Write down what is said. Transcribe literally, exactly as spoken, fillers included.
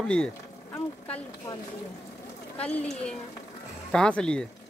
लिए? हम कल फोन लिए, कल लिए हैं। कहाँ से लिए?